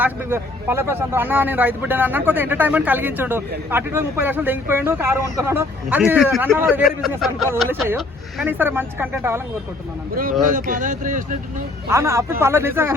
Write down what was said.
పల్లవి ప్రశాంత్ అన్న నేను రైతు బిడ్డ అన్న కొంత ఎంటర్టైన్మెంట్ కలిగించాడు. అటు ఇటు 30 లక్షలు తెగిపోయిండు, కారు కొనుక్కున్నాడు. అది అన్న అది వేరే బిజినెస్ అనుకో, అది వదిలేసాయి. కానీ ఈసారి మంచి కంటెంట్ అవ్వాలని కోరుకుంటున్నాను. అవును, అప్పుడు పల్ల నిజంగా.